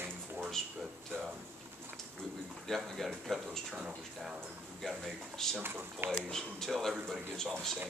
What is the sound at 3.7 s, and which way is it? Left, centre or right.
Speech, centre.